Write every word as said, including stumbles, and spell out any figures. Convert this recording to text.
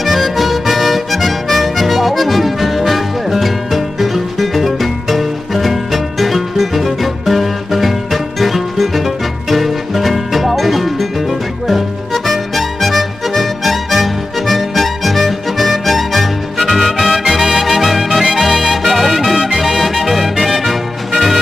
Baúl de los recuerdos. Baúl de los recuerdos. Baúl de los recuerdos.